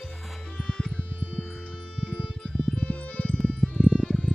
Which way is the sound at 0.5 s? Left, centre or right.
Centre.